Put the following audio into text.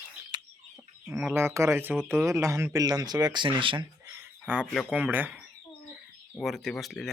मला करायचं होतं लहान पिल्लांचं वॅक्सिनेशन. हा आपल्या कोंबड्या वरती बसलेल्या.